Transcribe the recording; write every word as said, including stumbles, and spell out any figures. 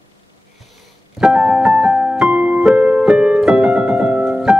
(no speech)